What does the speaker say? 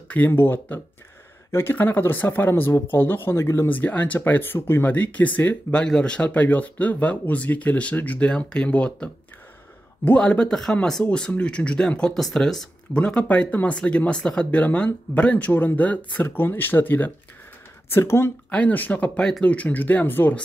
Qiyin bo'lyapti. Yoki qanaqadir safarimiz bo'lib qoldi, xonagulimizga ancha payt suv quymadik, kelsak barglari shalpayib yotibdi va o'ziga kelishi juda ham qiyin bo'lyapti. Bu albatta hammasi o'simlik uchun juda ham katta stress. Bunaqa paytda men sizlarga maslahat beraman, birinchi o'rinda sirkon ishlatinglar. Sirkon aynan shunaqa paytlar uchun juda ham zo'r.